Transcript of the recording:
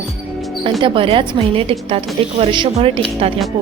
आणि त्या बऱ्याच महिने टिकतात, एक वर्षभर टिकतात या.